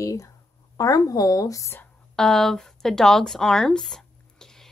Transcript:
The armholes of the dog's arms.